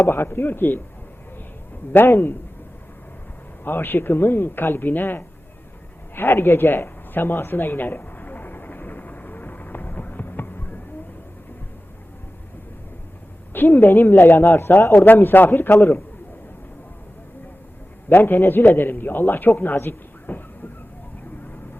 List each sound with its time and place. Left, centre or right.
0.0 s a man's voice: left
1.9 s a man's voice: left
3.6 s a man's voice: left
6.1 s a sound: left
13.5 s a man's voice: left
18.1 s a man's voice: left